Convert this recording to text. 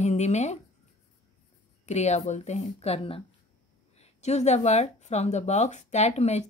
Hindi में क्रिया बोलते हैं, करना। Choose the word from the box that match.